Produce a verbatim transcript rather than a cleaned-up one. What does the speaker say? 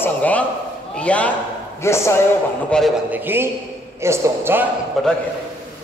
सँग या गेसयो भन्नु पर्यो भनेदेखि यस्तो हुन्छ। एकपटक हेरे।